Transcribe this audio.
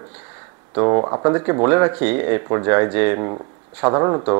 তো আপনাদেরকে বলে রাখি এই পর্যায়ে যে সাধারণত